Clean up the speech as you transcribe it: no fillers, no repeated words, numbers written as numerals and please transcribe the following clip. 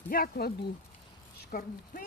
Я кладу шкарлупи.